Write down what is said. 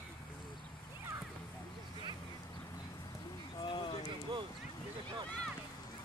Go, Jacob, go. Take a shot.